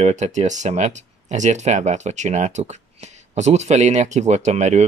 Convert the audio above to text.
Erőlteti a szemet, ezért felváltva csináltuk. Az út felénél ki voltam merülve.